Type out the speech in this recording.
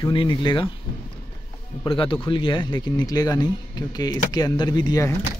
क्यों नहीं निकलेगा, ऊपर का तो खुल गया है लेकिन निकलेगा नहीं क्योंकि इसके अंदर भी दिया है।